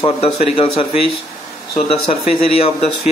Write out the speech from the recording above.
For the spherical surface. So the surface area of the sphere.